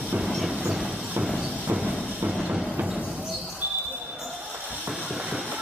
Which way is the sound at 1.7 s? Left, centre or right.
Right.